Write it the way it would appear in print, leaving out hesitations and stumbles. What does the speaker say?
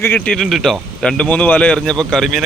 കിട്ടിയിട്ടുണ്ട് കേട്ടോ. 2-3 വല എറിഞ്ഞപ്പോൾ കരിമീൻ.